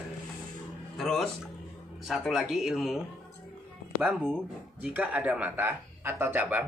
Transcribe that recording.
Terus satu lagi ilmu bambu, jika ada mata atau cabang.